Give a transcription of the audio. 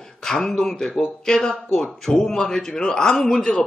감동되고 깨닫고 조언만 해주면 아무 문제가